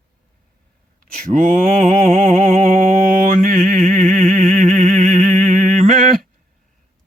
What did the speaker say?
주님의.